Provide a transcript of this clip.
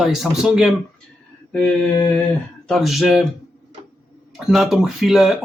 Samsungiem. Także na tą chwilę.